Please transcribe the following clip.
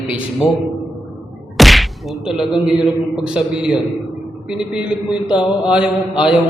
Facebook. Oh, talagang hirap mong pagsabihan. Pinipilit mo yung tao, ayaw, ayaw.